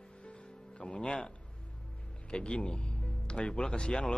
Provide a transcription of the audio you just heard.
Kamunya kayak gini. Lagi pula kasihan lo.